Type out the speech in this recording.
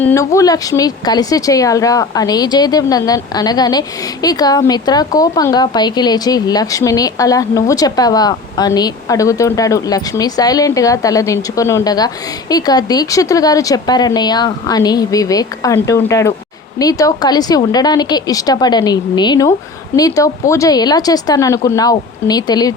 నువ్వు లక్ష్మి కలిసి చేయాలరా అని జయదేవ్ నందన్ అనగానే ఇక మిత్ర కోపంగా పైకి లేచి లక్ష్మిని అలా నువ్వు చెప్పావా అని అడుగుతుంటాడు. లక్ష్మి సైలెంట్గా తల దించుకొని ఉండగా ఇక దీక్షితులు గారు చెప్పారన్నయ్య అని వివేక్ అంటూ ఉంటాడు. నీతో కలిసి ఉండడానికే ఇష్టపడని నేను నీతో పూజ ఎలా చేస్తాననుకున్నావు? నీ తెలివి.